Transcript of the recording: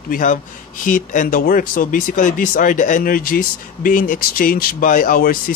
We have heat and the work. So basically, these are the energies being exchanged by our